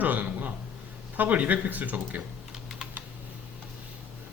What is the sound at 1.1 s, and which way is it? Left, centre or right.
Speech, right.